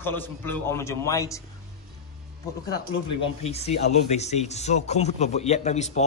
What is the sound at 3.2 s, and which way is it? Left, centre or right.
Speech, left.